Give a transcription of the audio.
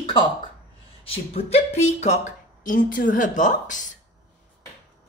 Peacock. She put the peacock into her box.